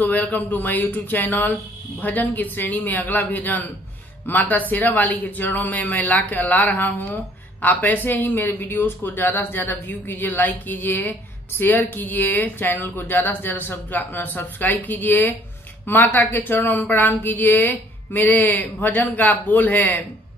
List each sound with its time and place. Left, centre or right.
0.1 s speech: left